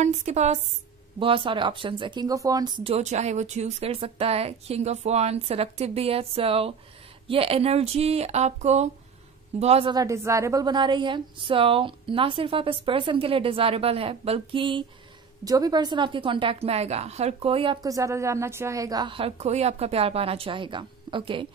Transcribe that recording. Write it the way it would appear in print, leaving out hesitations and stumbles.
के पास बहुत सारे ऑप्शंस है। King of wands जो चाहे वो चूज कर सकता है। King of wands seductive भी है, सो ये एनर्जी आपको बहुत ज्यादा डिजायरेबल बना रही है। सो ना सिर्फ आप इस पर्सन के लिए डिजायरेबल है, बल्कि जो भी पर्सन आपके कांटेक्ट में आएगा हर कोई आपको ज्यादा जानना चाहेगा, हर कोई आपका प्यार पाना चाहेगा। ओके।